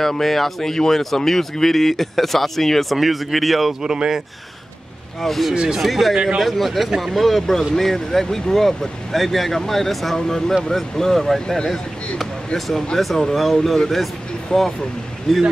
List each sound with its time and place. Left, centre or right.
0.0 s speech: centre
3.8 s speech: centre
5.2 s speech: centre
5.5 s speech: centre
5.8 s speech: centre
12.5 s speech: centre
14.5 s speech: left
15.3 s speech: centre